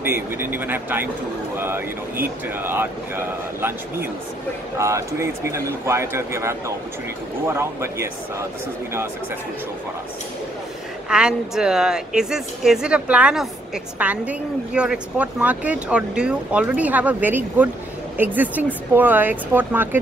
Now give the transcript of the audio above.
Day. We didn't even have time to eat our lunch meals. Today it's been a little quieter. We have had the opportunity to go around, but yes, this has been a successful show for us. And is it a plan of expanding your export market, or do you already have a very good existing export market?